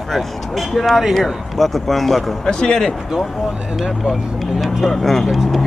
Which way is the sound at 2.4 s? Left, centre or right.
Left.